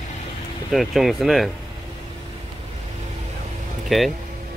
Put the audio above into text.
Tsoo xwb na. Ok.